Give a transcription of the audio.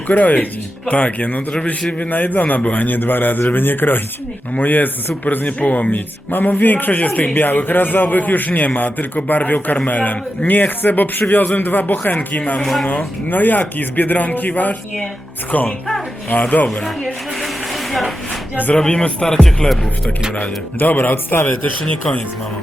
Kroję ci. Takie, no to żeby się najedzona była, nie dwa razy, żeby nie kroić. Mamo, jest super z Niepołomic. Mamo, większość jest tych białych, razowych już nie ma, tylko barwią karmelem. Nie chcę, bo przywiozłem dwa bochenki, mamo, no. No jaki, z Biedronki wasz? Nie. Skąd? A, dobra. Wiesz, żeby Zrobimy starcie chlebów w takim razie. Dobra, odstawię, to jeszcze nie koniec, mamo.